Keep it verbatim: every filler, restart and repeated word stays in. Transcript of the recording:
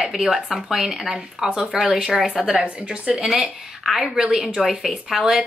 Video at some point, and I'm also fairly sure I said that I was interested in it. I really enjoy face palettes.